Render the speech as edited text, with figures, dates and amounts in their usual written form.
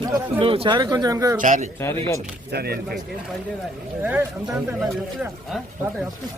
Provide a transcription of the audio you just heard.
నువ్వు చారి కొంచెం వెనక. చారి గారు. అంతే అంతే, నాకు తెలుసుగా.